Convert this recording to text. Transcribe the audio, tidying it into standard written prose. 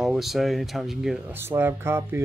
I always say, anytime you can get a slab copy